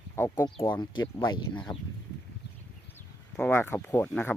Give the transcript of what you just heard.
เอากกวางเก็บไว้นะครับ เพราะว่าข้าวโพดนะครับ